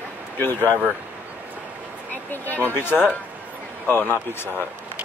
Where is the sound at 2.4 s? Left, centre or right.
Left.